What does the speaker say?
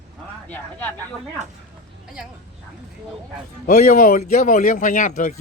เนี่ยพยาธิมีอยู่ เอออย่าเว้าเลี้ยงพญาติเถอะ